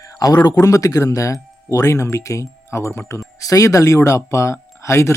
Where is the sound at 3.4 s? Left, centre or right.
Left.